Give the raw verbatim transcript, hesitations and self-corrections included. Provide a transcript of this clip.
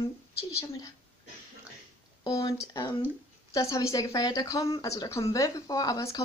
Chili, schau mal da. Und ähm, das habe ich sehr gefeiert. Da kommen, also da kommen Wölfe vor, aber es kommen